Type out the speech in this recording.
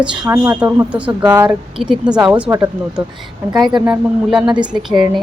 छान वातावरण होतं असं गार की तिथनं जावंच वाटत नव्हतं. पण काय करणार मग, मुलांना दिसले खेळणे.